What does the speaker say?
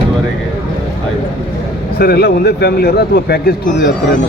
ಇದುವರೆಗೆ ಆಯಿತು. ಸರ್, ಎಲ್ಲ ಒಂದೇ ಫ್ಯಾಮಿಲಿಯವರ ಅಥವಾ ಪ್ಯಾಕೇಜ್ ಟೂರ್ ಆ ಥರ?